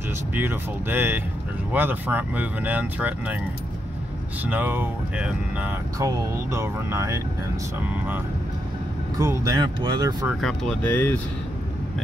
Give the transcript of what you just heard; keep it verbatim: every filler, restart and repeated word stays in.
Just beautiful day. There's a weather front moving in, threatening snow and uh, cold overnight and some uh, cool, damp weather for a couple of days.